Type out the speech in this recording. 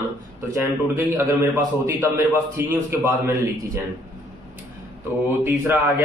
तो चैन टूट गई। अगर मेरे पास होती तब, मेरे पास थी नहीं, उसके बाद मैंने ली थी चैन। तो तीसरा आ गया।